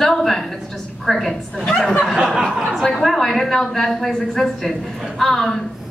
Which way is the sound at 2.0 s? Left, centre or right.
Centre.